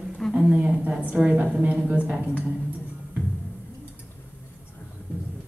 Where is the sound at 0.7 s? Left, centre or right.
Right.